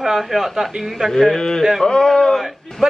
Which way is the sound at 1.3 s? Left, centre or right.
Left.